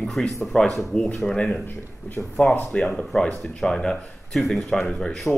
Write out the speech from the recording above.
Increase the price of water and energy, which are vastly underpriced in China. Two things China is very short.